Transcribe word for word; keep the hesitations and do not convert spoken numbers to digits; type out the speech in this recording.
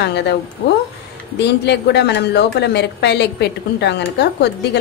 కదా ఉప్పు, దీంట్లోకి కూడా మనం లోపల మిరపకాయలేకి పెట్టుకుంటాం కనుక కొద్దిగా.